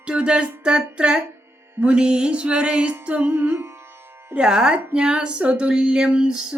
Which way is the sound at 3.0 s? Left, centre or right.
Centre.